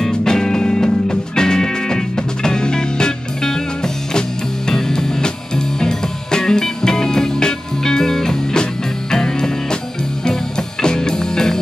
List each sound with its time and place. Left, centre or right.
0.1 s music: centre
10.8 s music: left